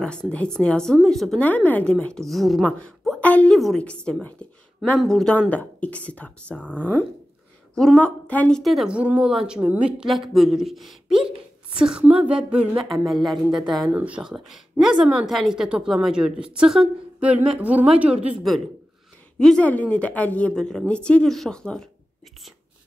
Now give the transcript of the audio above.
Arasında heç nə yazılmayıbsa, bu nə əməl deməkdir? Vurma. Bu 50 vur x deməkdir. Mən buradan da x-i tapsam, vurma, tənlikdə də vurma olan kimi mütləq bölürük. Bir çıxma və bölmə əməllərində dayanın uşaqlar. Nə zaman tənlikdə toplama gördünüz? Çıxın, bölmə, vurma gördünüz, bölün. 150-ni də 50-yə bölürəm. Neçə eləyir uşaqlar? 3.